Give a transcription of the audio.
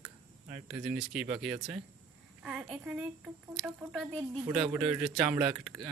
আরেকটা জিনিস কি বাকি আছে? আর এখানে একটু ফুটো ফুটো দিয়ে ফোটা ফোটা একটু চামড়া।